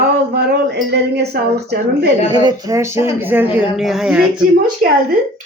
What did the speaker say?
Sağ ol, var ol. Ellerine sağlık canım benim. Evet, her şeyin güzel görünüyor hayatım. Dilekçiğim hoş geldin.